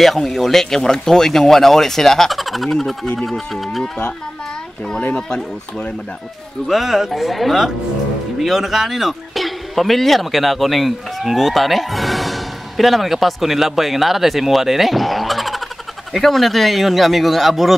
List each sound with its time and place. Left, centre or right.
0.0 s speech: centre
5.1 s speech: left
6.7 s speech: centre